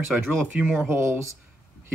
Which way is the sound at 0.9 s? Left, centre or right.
Right.